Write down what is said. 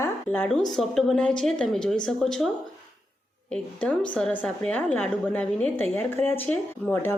લાડુ soft બનાવે છે. તમે જોઈ શકો છો, એકદમ સરસ આપણે આ લાડુ બનાવીને તૈયાર કર્યા છે. મોઢા.